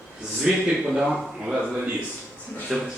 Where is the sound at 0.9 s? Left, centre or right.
Centre.